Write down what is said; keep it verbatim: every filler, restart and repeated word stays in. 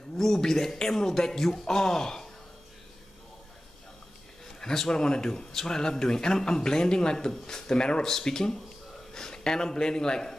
Ruby, that emerald that you are. And that's what I wanna do. That's what I love doing. And I'm, I'm blending like the, the manner of speaking, and I'm blending like